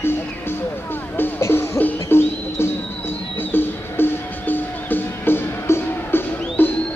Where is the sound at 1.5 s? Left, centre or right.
Left.